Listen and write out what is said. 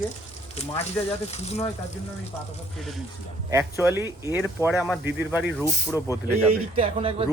তো মাটিটা যাতে শুকনো হয় তার জন্য আমি পাতা সব কেটে দিয়েছিলাম। অ্যাকচুয়ালি এর পরে আমার দিদির বাড়ির রূপ পুরো বদলে যাবে। এই দিকটা এখন একবার।